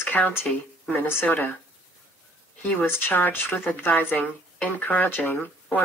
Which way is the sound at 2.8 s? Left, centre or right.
Left.